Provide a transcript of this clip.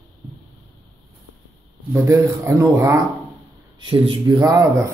בדרך הנוראה של שבירה.